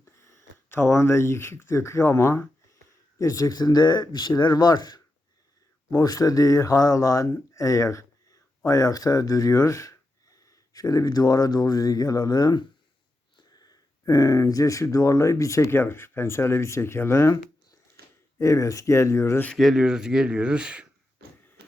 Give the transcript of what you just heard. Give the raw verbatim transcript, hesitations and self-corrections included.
Tavan da yıkık dökük ama gerçekten de bir şeyler var. Boşta değil, halen ayak, ayakta duruyor. Şöyle bir duvara doğru gelelim. Önce şu duvarları bir çekelim. Şu pencereleri bir çekelim. Evet, geliyoruz, geliyoruz, geliyoruz.